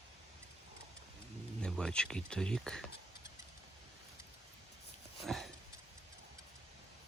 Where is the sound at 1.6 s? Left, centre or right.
Centre.